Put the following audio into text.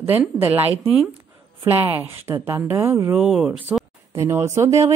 Then the lightning flashed, the thunder roared. So then also the